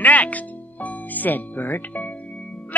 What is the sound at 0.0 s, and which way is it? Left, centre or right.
Music, left.